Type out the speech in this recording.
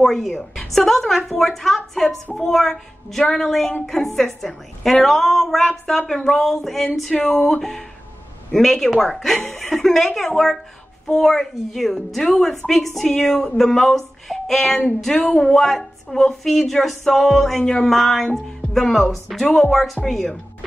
You. So those are my 4 top tips for journaling consistently. And it all wraps up and rolls into make it work. Make it work for you. Do what speaks to you the most and do what will feed your soul and your mind the most. Do what works for you.